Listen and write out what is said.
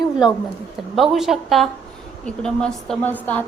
व्लॉगमध्ये. तर बघू शकता, इकडं मस्त मस्त.